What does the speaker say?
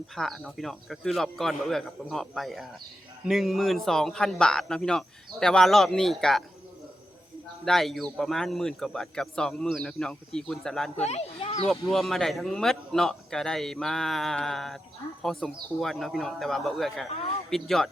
พระเนาะพี่น้อง ก็คือรอบก่อนบ่าวเอื้อกับผมเหาะไป 12,000 บาทเนาะพี่น้อง แต่ว่ารอบนี้กะได้อยู่ประมาณหมื่นกว่าบาทกับ 20,000 เนาะพี่น้อง ที่คุณสารันเพิ่นรวบรวมมาได้ทั้งหมดเนาะ ก็ได้มาพอสมควรเนาะพี่น้อง แต่ว่าบ่าวเอื้อก็ปิดยอด